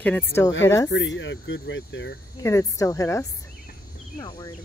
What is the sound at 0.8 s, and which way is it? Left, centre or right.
Speech, left.